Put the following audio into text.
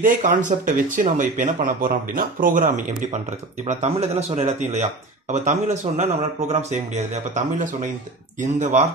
இதே கான்செப்டை வச்சு நம்ம இப்போ என்ன பண்ண போகிறோம் அப்படின்னா ப்ரோக்ராமிங் எப்படி பண்ணுறது. இப்போ நான் தமிழில் தானே சொல்ற எல்லாத்தையும் இல்லையா? அப்போ தமிழில் சொன்னால் நம்மளால் ப்ரோக்ராம் செய்ய முடியாது இல்லையா? அப்போ தமிழில் சொன்ன இந்த வார்த்தை.